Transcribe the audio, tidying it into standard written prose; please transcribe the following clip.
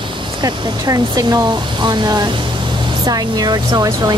It's got the turn signal on the side mirror, which is always really